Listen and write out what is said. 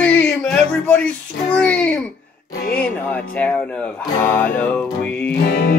Everybody scream! In our town of Halloween.